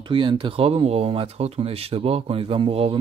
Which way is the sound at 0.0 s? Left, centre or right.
Centre.